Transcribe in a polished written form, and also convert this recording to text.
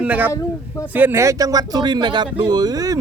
นะครับ เซียนแหจังหวัดสุรินทร์นะครับ ดูเอ้ย